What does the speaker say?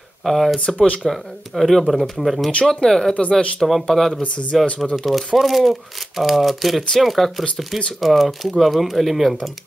Цепочка ребер, например, нечетная, это значит, что вам понадобится сделать вот эту вот формулу перед тем, как приступить к угловым элементам.